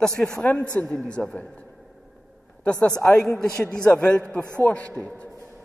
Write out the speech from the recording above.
Dass wir fremd sind in dieser Welt, dass das Eigentliche dieser Welt bevorsteht.